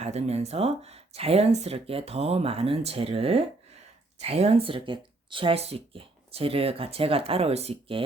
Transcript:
받으면서 자연스럽게 더 많은 재를 자연스럽게 취할 수 있게, 재가 따라올 수 있게.